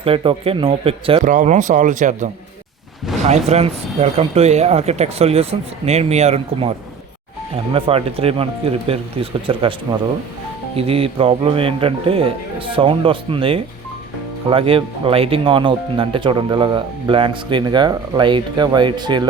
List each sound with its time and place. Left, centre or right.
0.0 s speech: centre
10.8 s speech: right